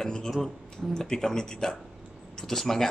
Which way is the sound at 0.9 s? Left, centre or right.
Centre.